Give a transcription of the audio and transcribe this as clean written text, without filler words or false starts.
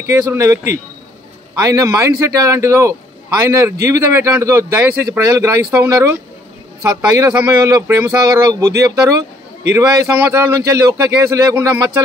కేసులున్న వ్యక్తి, ఆయన mind set ఎలాంటిదో, ఆయన జీవితం ఎట్లాంటిదో దయచేసి ప్రజలు గ్రహిస్తూ ఉన్నారు. తగిన సమయంలో ప్రేమసాగర్ రావుకు బుద్ధి చెప్తారు. 25 సంవత్సరాల నుంచి వెళ్ళి ఒక్క కేసు లేకుండా మచ్చ.